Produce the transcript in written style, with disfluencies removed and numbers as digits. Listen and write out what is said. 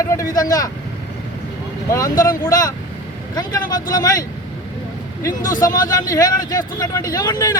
విధంగా మనందరం కూడా కంకణబద్ధులమై హిందూ సమాజాన్ని హేళన చేస్తున్నటువంటి ఎవరినైనా.